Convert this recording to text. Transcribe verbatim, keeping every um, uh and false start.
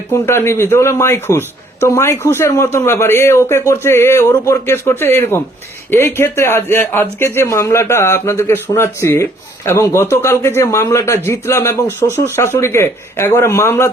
কোনটা নিবি? তো বলে মাইখুস। তো মাইখুসের মতন ব্যাপার, এ ওকে করছে, এ ওর উপর কেস করছে, এরকম। এই ক্ষেত্রে আজ আজকে যে মামলাটা আপনাদেরকে শোনাচ্ছি এবং গতকালকে যে মামলাটা জিতলাম এবং শ্বশুর শাশুড়িকে একবারে মামলা।